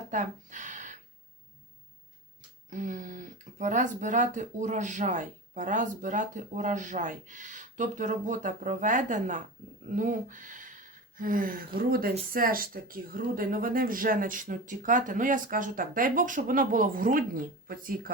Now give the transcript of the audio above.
Пора збирати урожай. Пора збирати урожай. Тобто робота проведена, ну, грудень, все ж таки, грудень, ну вони вже почнуть тікати. Ну, я скажу так, дай Бог, щоб воно було в грудні по цій.